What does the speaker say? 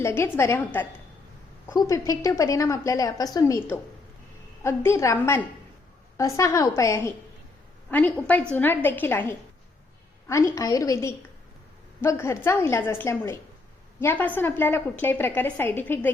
लगेच बऱ्या होतात. खूप इफेक्टिव्ह परिणाम आपल्याला यापासून मिळतो. अगदी रामबाण असा हा उपाय आहे आणि उपाय जुनाट देखील आहे आणि आयुर्वेदिक व घरचा इलाज असल्यामुळे यापासून आपल्याला कुठल्याही प्रकारे साईड इफेक्ट.